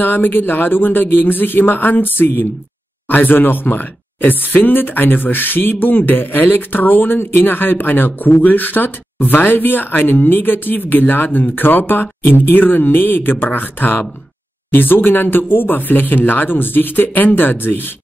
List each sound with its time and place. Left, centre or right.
0.0 s speech: left